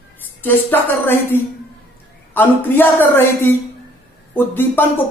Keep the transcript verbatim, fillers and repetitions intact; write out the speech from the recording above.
चेष्टा कर रही थी, अनुक्रिया कर रही थी, उद्दीपन को।